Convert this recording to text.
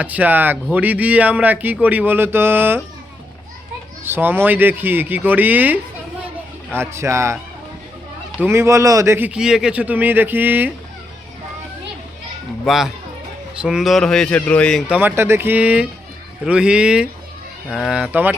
আচ্ছা, ঘড়ি দিয়ে আমরা কি করি বলো তো? সময় দেখি। কি করি? আচ্ছা, তুমি বলো দেখি কি এঁকেছো তুমি দেখি। বাহ, সুন্দর হয়েছে ড্রয়িং। তোমারটা দেখি রুহি। হ্যাঁ, তোমার।